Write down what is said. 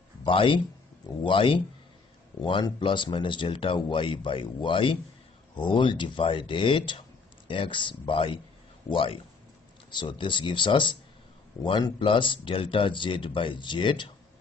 By y, 1 plus minus delta y by y whole divided x by y. So this gives us 1 plus delta z by z.